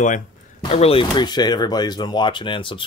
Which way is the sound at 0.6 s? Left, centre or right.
Left.